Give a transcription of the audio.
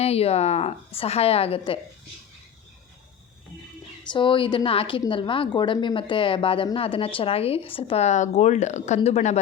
ಸಹಾಯ ಆಗುತ್ತೆ. ಸೊ ಇದನ್ನು ಹಾಕಿದ್ನಲ್ವ ಗೋಡಂಬಿ ಮತ್ತು ಬಾದಾಮನ್ನ, ಅದನ್ನು ಚೆನ್ನಾಗಿ ಸ್ವಲ್ಪ ಗೋಲ್ಡ್ ಕಂದು ಬಣ್ಣ.